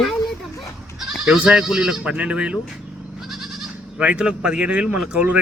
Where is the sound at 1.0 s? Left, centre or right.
Centre.